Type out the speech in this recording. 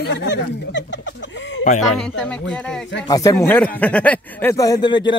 Vaya, vaya. Esta gente me quiere hacer mujer. Esta gente me quiere.